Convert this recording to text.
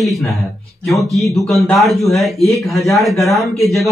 लिखना है, क्योंकि दुकानदार जो है 1000 ग्राम के जगह।